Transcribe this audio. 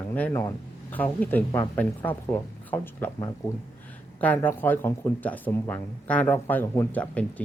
แน่นอน เขาคิดถึงความเป็นครอบครัว เขาจะกลับมาคุณ การรอคอยของคุณจะสมหวัง การรอคอยของคุณจะเป็นจริง